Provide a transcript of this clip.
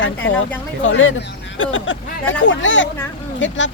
แต่เรายังไม่รู้ ขอเลข เออแต่เรายังไม่รู้นะ เคล็ดลับ